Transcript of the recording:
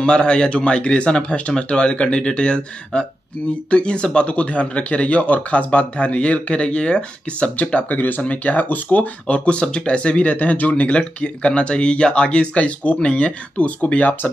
है या जो माइग्रेशन है फर्स्ट सेमेस्टर वाले कैंडिडेट है, तो इन सब बातों को ध्यान रखे रहिए। और ख़ास बात ध्यान ये रखे रहिए कि सब्जेक्ट आपका ग्रेजुएशन में क्या है उसको, और कुछ सब्जेक्ट ऐसे भी रहते हैं जो निगलेक्ट करना चाहिए या आगे इसका स्कोप नहीं है तो उसको भी आप।